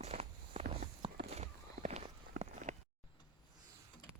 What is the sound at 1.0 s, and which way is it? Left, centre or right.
Horse, right.